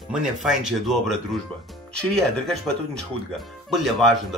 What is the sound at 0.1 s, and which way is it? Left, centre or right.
Speech, centre.